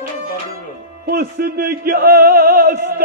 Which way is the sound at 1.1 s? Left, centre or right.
Right.